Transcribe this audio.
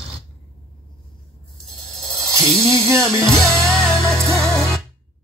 君が見えなくて。